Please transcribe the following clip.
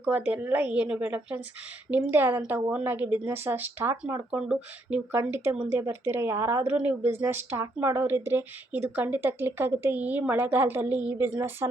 ಅದೆಲ್ಲ ಏನು ಬೇಡ ಫ್ರೆಂಡ್ಸ್. ನಿಮ್ಮದೇ ಆದಂಥ ಓನಾಗಿ ಬಿಸ್ನೆಸ್ಸ ಸ್ಟಾರ್ಟ್ ಮಾಡಿಕೊಂಡು ನೀವು ಖಂಡಿತ ಮುಂದೆ ಬರ್ತೀರ. ಯಾರಾದರೂ ನೀವು ಬಿಸ್ನೆಸ್ ಸ್ಟಾರ್ಟ್ ಮಾಡೋರಿದ್ದರೆ ಇದು ಖಂಡಿತ ಕ್ಲಿಕ್ ಆಗುತ್ತೆ. ಈ ಮಳೆಗಾಲದಲ್ಲಿ ಈ ಬಿಸ್ನೆಸ್ಸನ್ನು.